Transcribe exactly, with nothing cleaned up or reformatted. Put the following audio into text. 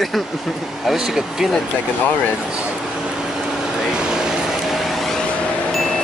I wish you could peel it like an orange.